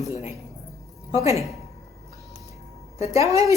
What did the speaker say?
नाही, हो का नाही? तर त्यामुळे.